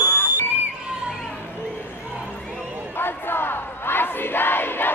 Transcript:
Altxa! Hasi da.